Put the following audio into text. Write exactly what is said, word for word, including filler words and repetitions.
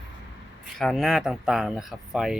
คานหน้าต่างๆนะครับ ไฟ